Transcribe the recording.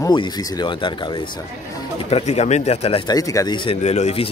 Muy difícil levantar cabeza. Y prácticamente hasta la estadística te dicen de lo difícil.